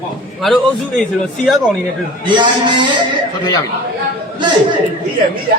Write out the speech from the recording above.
ငါတို့အုပ်စု A ဆိုတော့ C ရကောင်လေးနဲ့တွေ့ နေရာမယ် ထွက်ထွက်ရပြီ။ လေ ပြီးရပြီးရ။